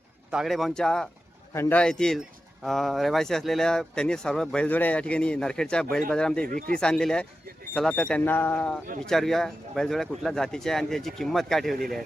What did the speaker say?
तागडे भाऊंच्या खंडाळा येथील रहिवासी असलेल्या त्यांनी सर्व बैलजोड्या या ठिकाणी नरखेडच्या बैल बाजारामध्ये विक्रीस आणलेल्या आहे. चला तर त्यांना विचारूया बैलजोड्या कुठल्या जातीच्या आहे आणि त्याची किंमत काय ठेवलेली आहे.